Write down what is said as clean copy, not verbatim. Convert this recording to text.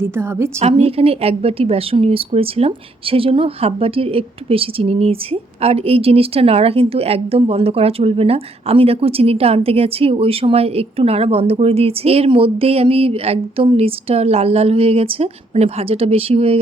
দিতে হবে। আমি এখানে এক বাটি বেসন ইউজ করেছিলাম, সেজন্য হাফ বাটির একটু বেশি চিনি নিয়েছি। আর এই জিনিসটা নাড়া কিন্তু একদম বন্ধ করা চলবে না। আমি দেখো চিনিটা আনতে গেছি, ওই সময় একটু নাড়া বন্ধ করে দিয়েছি। এর মধ্যেই আমি একদম নিচটা লাল লাল হয়ে গেছে, মানে ভাজাটা বেশি হয়ে।